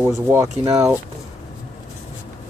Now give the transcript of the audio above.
Was walking out.